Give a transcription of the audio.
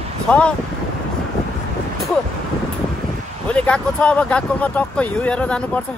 छ। भोलि गएको छ, अब गएकोमा टक्क हिउँ हेरेर जानुपर्छ।